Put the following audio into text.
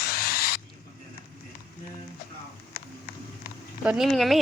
ตอนนี้มันยังไม่